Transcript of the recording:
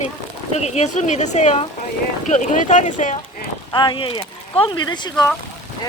여기 예수 믿으세요? 아, 예. 교회 다니세요? 아, 예, 예. 꼭 믿으시고.